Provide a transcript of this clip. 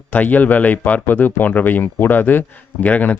தையல் வேலை பார்ப்பது போன்றவையும் கூடாது. கிரகண.